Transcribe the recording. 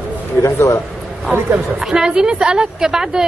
جاهزة ولا لا؟ إحنا عايزين نسألك بعد.